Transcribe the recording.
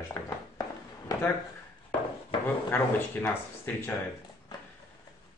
Что-то. Итак, в коробочке нас встречает.